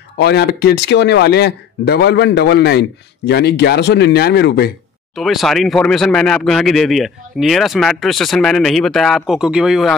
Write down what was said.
और यहाँ पे किड्स के होने वाले हैं 1199 यानी 1199 रुपये। तो भाई सारी इन्फॉर्मेशन मैंने आपको यहाँ की दे दी है। Nearest metro station मैंने नहीं बताया आपको, क्योंकि भाई।